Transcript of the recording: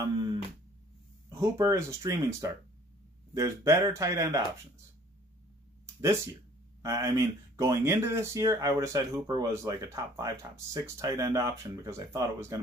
Hooper is a streaming start. There's better tight end options this year. I mean, going into this year, I would have said Hooper was like a top 5, top 6 tight end option because I thought it was going to